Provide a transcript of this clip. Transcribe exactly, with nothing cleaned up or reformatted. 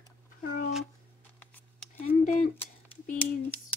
Pearl pendant beads.